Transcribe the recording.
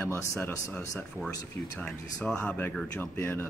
Emma set for us a few times. You saw Habegger jump in.